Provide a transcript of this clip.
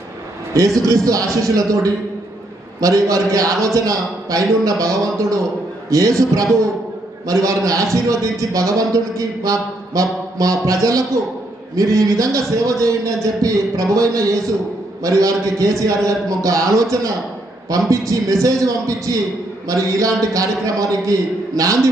యేసుక్రీస్తు ఆశీస్సులతోటి మరి వారికి ఆలోచన పైనున్న భగవంతుడు యేసు ప్రభు మరి వారిని ఆశీర్వదించి భగవంతుడికి మా మా మా ప్రజలకు మీరు ఈ విధంగా సేవ చేయండి అని చెప్పి ప్రభువైన యేసు మరి వారికి కేసీఆర్ గారికి ఒక ఆలోచన పంపించి, మెసేజ్ పంపించి మరి ఇలాంటి కార్యక్రమానికి నాంది.